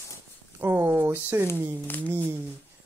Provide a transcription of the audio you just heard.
Oh, ce Mimi.